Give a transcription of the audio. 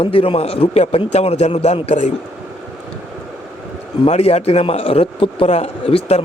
મંદિરોમાં રૂપિયા 55,000નું દાન કરાયું. માળિયા હાટીનામાં રજપૂતપરા વિસ્તારમાં.